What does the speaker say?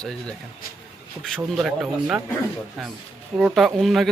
এই যে দেখেন খুব সুন্দর একটা ওড়না, হ্যাঁ পুরোটা ওড়না।